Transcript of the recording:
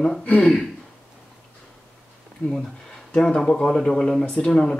ན། དགོངས་དག་དེ་ཡང་དང་པོ་ག་བ་ལ་འགྲོ་དགོས་ལབ་ན་སེ་ཊིང་ནང་ལ།